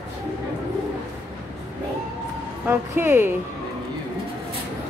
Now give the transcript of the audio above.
Okay.